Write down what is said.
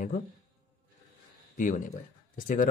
भनेको पी हुने भयो। त्यस्तै गरेर।